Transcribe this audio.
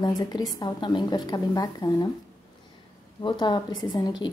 Organza cristal também, que vai ficar bem bacana. Vou estar precisando aqui